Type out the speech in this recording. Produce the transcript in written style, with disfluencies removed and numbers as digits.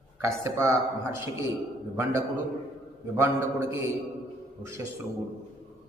కశ్యప మహర్షికి విభండకుడు, విభండకుడికి ఋష్యశృంగుడు.